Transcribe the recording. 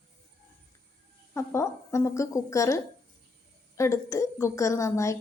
അപ്പോൾ നമുക്ക് കുക്കർ എടുത്ത് കുക്കർ നന്നായി.